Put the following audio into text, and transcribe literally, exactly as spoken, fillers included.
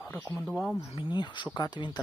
Рекомендував мені шукати в інтернеті.